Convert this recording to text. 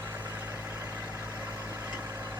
(no speech)